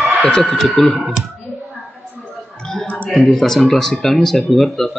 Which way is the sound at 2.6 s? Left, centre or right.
Centre.